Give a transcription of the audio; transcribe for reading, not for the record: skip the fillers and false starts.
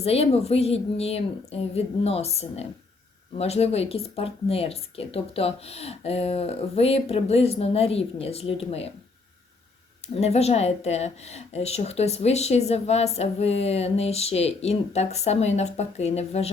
Взаємовигідні відносини, можливо, якісь партнерські, тобто ви приблизно на рівні з людьми. Не вважаєте, що хтось вищий за вас, а ви нижче, і так само і навпаки, не вважаєте.